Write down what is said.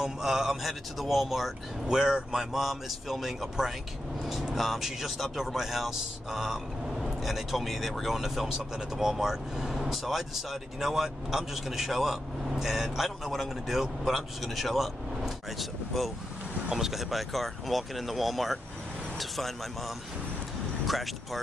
I'm headed to the Walmart where my mom is filming a prank. She just stopped over my house, and they told me they were going to film something at the Walmart. So I decided, you know what? I'm just going to show up. And I don't know what I'm going to do, but I'm just going to show up. All right, so, whoa, almost got hit by a car. I'm walking in the Walmart to find my mom. Crashed the party.